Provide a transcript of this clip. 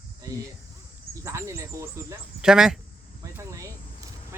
ไอ อีสานนี่แหละโหดสุดแล้ว ใช่ไหม ไปทางไหน